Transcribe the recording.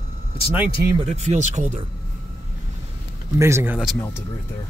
It's 19, but it feels colder. Amazing how that's melted right there.